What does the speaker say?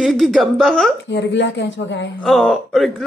يجي جنبها. هي رجلها كانت وجعاها. آه، رجلها.